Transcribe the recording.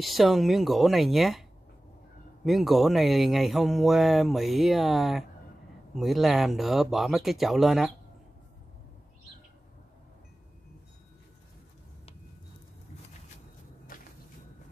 Sơn miếng gỗ này nhé. Miếng gỗ này ngày hôm qua Mỹ làm để bỏ mấy cái chậu lên á.